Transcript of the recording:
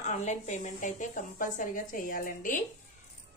Online payment అయితే కంపల్సరీగా చేయాలండి.